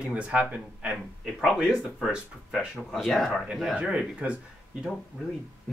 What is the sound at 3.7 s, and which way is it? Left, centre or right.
Speech, centre.